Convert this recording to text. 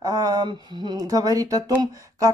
говорит о том,